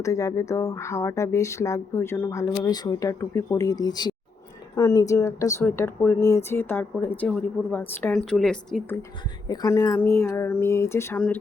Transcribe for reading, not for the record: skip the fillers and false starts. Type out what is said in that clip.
যাবে তো হাওয়াটা বেশ লাগবে, ওই জন্য ভালোভাবে সোয়েটার টুপি পরিয়ে দিয়েছি। আর নিজেও একটা সোয়েটার পরে নিয়েছি। তারপরে এই যে হরিপুর বাস স্ট্যান্ড চলে এসেছি। তো এখানে আমি আর মেয়ে এই যে সামনের।